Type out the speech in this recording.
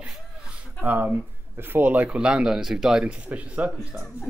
There's four local landowners who've died in suspicious circumstances.